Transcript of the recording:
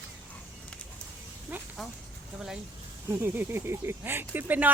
เอ้าทำอะไร ขึ้นไปนอน